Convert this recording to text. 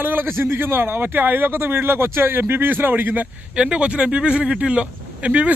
ആളുകളൊക്കെ ചിന്തിക്കുന്നതാണ്, മറ്റേ അയൽവക്കത്തെ വീട്ടിലെ കൊച്ച് MBBSനാണ് പഠിക്കുന്നത്, എന്റെ കൊച്ചിന് MBBSന് കിട്ടിയില്ലോ, MBBS.